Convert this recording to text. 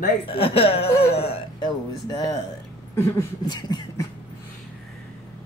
That was that.